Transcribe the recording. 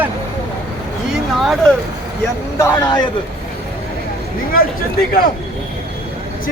ഈ നാട് എന്താണായത്? നിങ്ങൾ ചിന്തിക്കണം.